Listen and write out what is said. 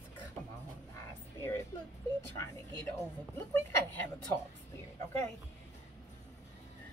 Come on now, Spirit. Look, we trying to get over. Look, we gotta have a talk, Spirit, okay?